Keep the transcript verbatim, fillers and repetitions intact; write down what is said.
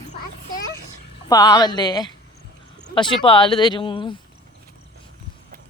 പാവല്ലേ പശു, പാല് തരും.